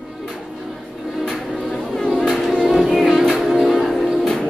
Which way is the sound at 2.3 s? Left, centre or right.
Centre.